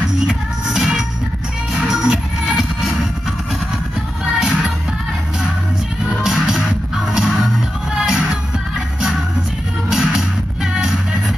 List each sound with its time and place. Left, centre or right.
0.3 s music: centre
4.4 s music: centre
6.0 s music: centre
9.8 s music: centre